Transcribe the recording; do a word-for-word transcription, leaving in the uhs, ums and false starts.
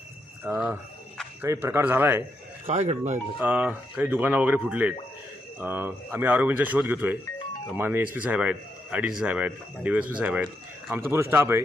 अ, काही प्रकार झाला आहे. काय घटना आहे? अ, काही दुकानं वगैरे फुटले आहेत. अ, आम्ही आरोपींचा शोध घेतो आहे. माननीय एस पी साहेब आहेत, I D C साहेब आहेत, D S P साहेब आहेत, आमचं पूर्ण स्टाफ आहे.